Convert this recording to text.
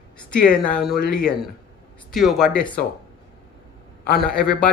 Stay inna unu lane. Stay over deh so. And nuh everybody.